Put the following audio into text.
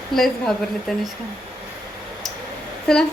लयच घाबरले तनिष्का. चला.